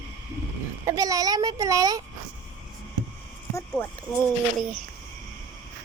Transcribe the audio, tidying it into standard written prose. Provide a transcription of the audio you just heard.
ไม่เป็นไรแล้วไม่เป็นไรแล้ว โคตรปวดมือเลย